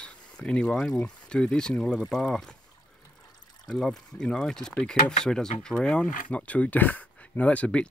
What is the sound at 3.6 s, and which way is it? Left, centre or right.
Speech, centre.